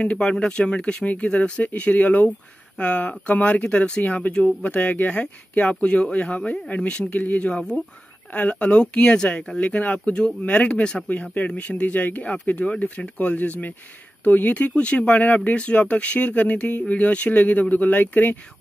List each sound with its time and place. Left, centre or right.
0.0 s speech: left
11.1 s speech: left